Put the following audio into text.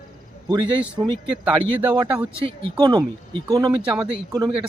পরিযায়ী শ্রমিককে তাড়িয়ে দেওয়াটা হচ্ছে ইকোনমির যে আমাদের ইকোনমিক একটা।